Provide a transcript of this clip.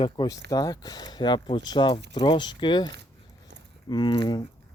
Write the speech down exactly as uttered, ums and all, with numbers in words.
Якось так. Я почав трошки. М,